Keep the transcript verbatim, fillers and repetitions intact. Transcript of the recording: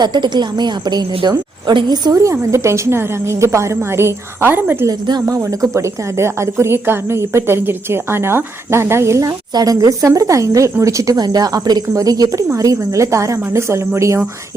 தத்தெடுக்கலாமே அப்படின்னதும் உடனே சூர்யா வந்து டென்ஷன் ஆகுறாங்க. இங்க பாரு மாறி, ஆரம்பத்துல இருந்து அம்மா உனக்கு பிடிக்காது, அதுக்குரிய காரணம் இப்ப தெரிஞ்சிருச்சு. ஆனா நான் தான் எல்லா சடங்கு சம்பிரதாயங்கள் முடிச்சிட்டு வந்தேன். அப்படி இருக்கும்போது எப்படி மாறி இவங்களை தாராமான்னு சொல்ல முடியும்?